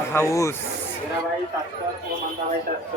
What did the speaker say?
House.